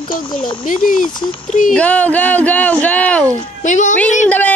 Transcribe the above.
Gagala. Bilis, 3. Go, go, go, go! May mga Ring the bell!